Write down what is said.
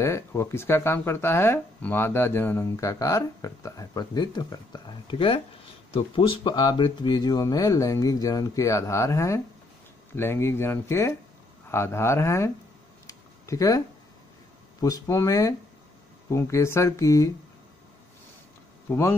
वह किसका काम करता है? मादा जनन अंग का कार्य करता है, प्रतिनिधित्व करता है। ठीक है, तो पुष्प आवृतबीजियों में लैंगिक जनन के आधार हैं, लैंगिक जनन के आधार हैं। ठीक है, पुष्पों में पुंकेसर की पुमंग।